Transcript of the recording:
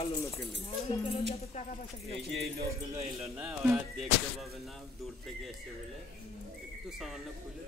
এই যে এই লোকগুলো এলো না, ওরা দেখতে পাবে না দূর থেকে এসে বলে একটু সামান্য খুলে।